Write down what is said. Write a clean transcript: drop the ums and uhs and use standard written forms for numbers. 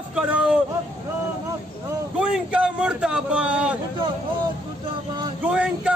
करो। गोयनका मुर्दाबाद, गोयनका।